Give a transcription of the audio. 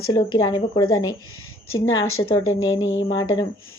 మనసులోకి రానివ్వకూడదనే చిన్న ఆశతోటే నేను ఈ మాటను.